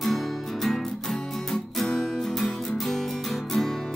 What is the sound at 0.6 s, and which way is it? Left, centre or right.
Music, centre.